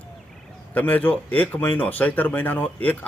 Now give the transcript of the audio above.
તમે જો એક મહિનો, ચૈતર મહિનાનો એક.